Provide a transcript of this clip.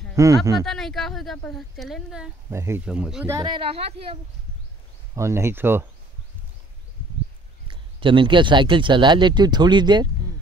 अब पता नहीं का होगा, पता चले न गए। नहीं तो मुसीबत। उधर रहा थी अब। और नहीं तो जब इनके साइकिल चला लेती थोड़ी देर।